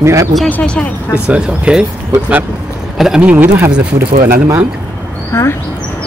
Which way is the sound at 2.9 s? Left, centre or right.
Centre.